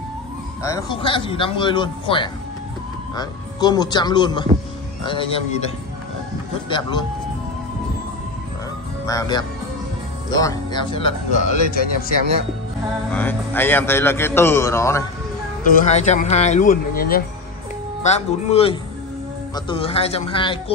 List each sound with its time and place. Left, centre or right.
0.6 s a man's voice: centre
6.7 s a man's voice: centre
9.0 s a man's voice: centre
13.1 s a man's voice: centre
15.7 s a man's voice: left